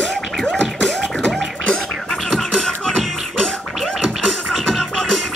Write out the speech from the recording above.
That's the sound of the police. That's the sound of the police.